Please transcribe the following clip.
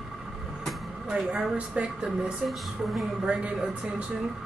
Like, I respect the message for him bringing attention.